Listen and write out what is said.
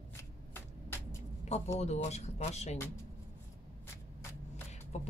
По поводу ваших отношений. По